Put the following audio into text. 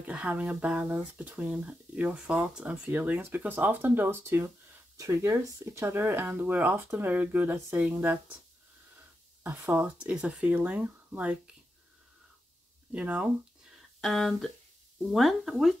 Having a balance between your thoughts and feelings, because often those two triggers each other, and we're often very good at saying that a thought is a feeling, like, you know. And when we